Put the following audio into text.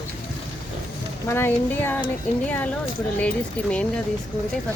మన ఇండియాలో ఇప్పుడు లేడీస్కి మెయిన్గా తీసుకుంటే.